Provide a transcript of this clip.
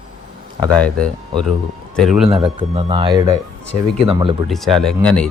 അതായത് ഒരു തെരുവിൽ നടക്കുന്ന നായയുടെ ചെവിക്ക് നമ്മൾ പിടിച്ചാൽ എങ്ങനെ